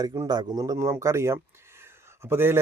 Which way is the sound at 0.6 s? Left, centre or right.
Right.